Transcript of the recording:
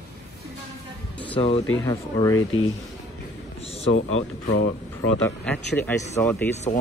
So they have already sold out the product. Actually, I saw this